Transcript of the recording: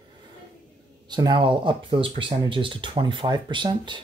So now I'll up those percentages to 25%.